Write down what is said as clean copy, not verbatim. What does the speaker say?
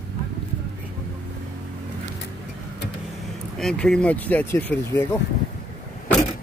And pretty much that's it for this vehicle.